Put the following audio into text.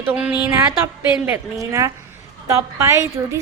ตรงนี้นะต้องเป็นแบบนี้นะ ต่อไปสูตรที่